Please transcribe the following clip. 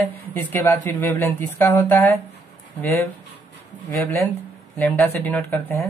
इसके बाद फिर वेवलेंथ इसका होता है, वेवलेंथ लेमडा से डिनोट करते हैं।